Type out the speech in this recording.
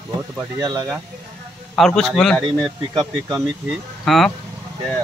बहुत बढ़िया लगा। और कुछ बोलना? गाड़ी में पिकअप की कमी थी। हाँ।